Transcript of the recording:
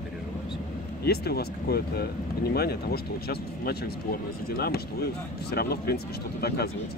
Переживаю всегда. Есть ли у вас какое-то понимание того, что вот сейчас в матчах сборной за «Динамо», что вы все равно, в принципе, что-то доказываете?